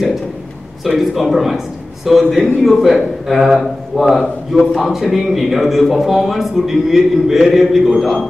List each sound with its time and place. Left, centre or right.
0.8 s a man's voice: centre